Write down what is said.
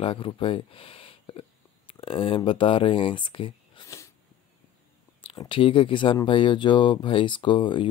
लाख रुपए बता रहे हैं इसके। ठीक है किसान भाइयों, जो भाई इसको।